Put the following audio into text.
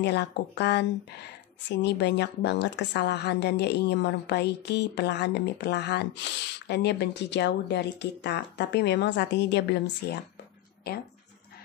Dia lakukan sini banyak banget kesalahan dan dia ingin memperbaiki perlahan demi perlahan, dan dia benci jauh dari kita, tapi memang saat ini dia belum siap ya.